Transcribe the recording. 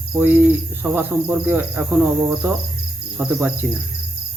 ওই সভা সম্পর্কে এখনও অবগত হতে পারছি না।